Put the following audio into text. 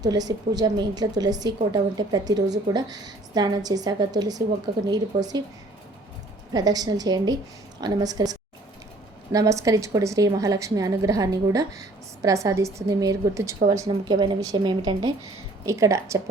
తులసి పూజ. మీ ఇంట్లో తులసి కోట ఉంటే ప్రతిరోజు కూడా స్నానం చేశాక తులసి మొక్కకు నీరు పోసి ప్రదక్షిణలు చేయండి. నమస్కరించుకోండి. శ్రీ మహాలక్ష్మి అనుగ్రహాన్ని కూడా ప్రసాదిస్తుంది. మీరు గుర్తుంచుకోవాల్సిన ముఖ్యమైన విషయం ఏమిటంటే ఇక్కడ.